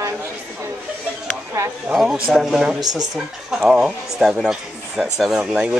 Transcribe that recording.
Just to practice. Oh, stepping up. Your system. Oh, stepping up language.